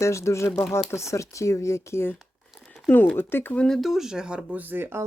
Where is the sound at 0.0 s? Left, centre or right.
Left.